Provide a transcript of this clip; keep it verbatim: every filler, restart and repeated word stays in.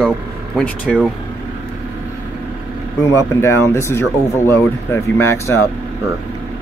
Winch two, boom up and down. This is your overload that if you max out or